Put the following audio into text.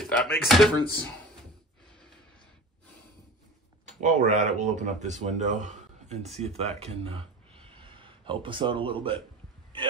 That makes a difference. While we're at it, we'll open up this window and see if that can help us out a little bit.